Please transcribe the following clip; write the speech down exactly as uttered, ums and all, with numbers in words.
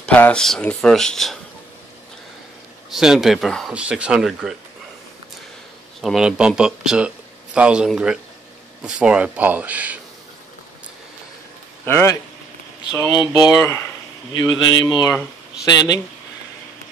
Pass and first sandpaper was six hundred grit. So I'm gonna bump up to thousand grit before I polish. Alright, so I won't bore you with any more sanding.